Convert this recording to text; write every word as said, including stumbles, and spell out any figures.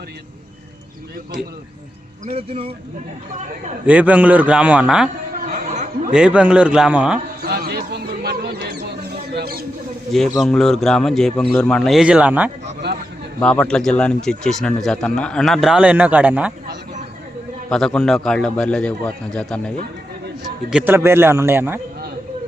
వేపంగులూరు గ్రామం అన్న? వేపంగులూరు గ్రామం, జయపంగులూరు గ్రామం, జయపంగులూరు మండలం. ఏ జిల్లా అన్న? బాపట్ల జిల్లా నుంచి వచ్చేసిన జత అన్న. అన్న డ్రాలో ఎన్నో కాడన్నా? పదకొండో కాడలో బరిలో దిగిపోతున్న జత అన్నవి. ఈ గిత్తల పేర్లు ఏమైనా ఉన్నాయన్న?